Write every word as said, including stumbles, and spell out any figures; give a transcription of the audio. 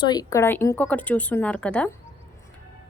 So ఇక్కడ ఇంకొకటి చూస్తున్నారు కదా.